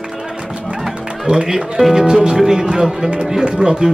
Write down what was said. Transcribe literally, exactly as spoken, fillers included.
Och inget trumspel, inget men det är jättebra att du.